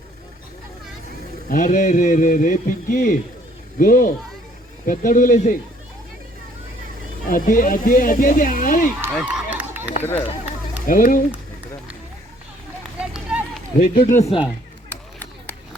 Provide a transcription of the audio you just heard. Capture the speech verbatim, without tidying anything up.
అరే రే రే రే పింకీ, గో, పెద్ద అడుగులేసి. అదే అదే అదే అదే అది. ఇద్దరు. ఎవరు? రెడ్ డ్రెస్సా?